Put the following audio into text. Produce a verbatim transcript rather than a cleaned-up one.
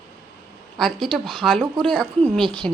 আর এটা ভালো করে এখন মেখে।